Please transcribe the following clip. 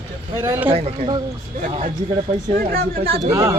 काही नाही, काही नाही. आजीकडे पैसे, आजी पैसे देते.